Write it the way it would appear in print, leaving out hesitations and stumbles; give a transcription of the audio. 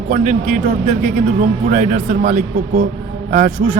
Content ক্রিয়েটরদেরকে কিন্তু রংপুর রাইডার্সের মালিক পক্ষ।